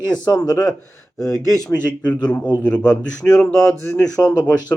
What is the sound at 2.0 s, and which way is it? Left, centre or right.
A man's voice, centre.